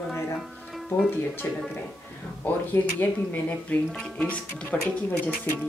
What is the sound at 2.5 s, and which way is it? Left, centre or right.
Speech, left.